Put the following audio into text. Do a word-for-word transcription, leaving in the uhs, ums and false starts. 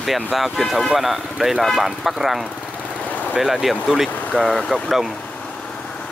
Rèn dao truyền thống các bạn ạ. Đây là bản Bắc Răng. Đây là điểm du lịch uh, cộng đồng.